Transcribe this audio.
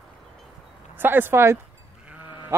Satisfied?